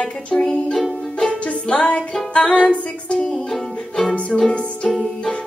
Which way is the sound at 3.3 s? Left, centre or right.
Centre.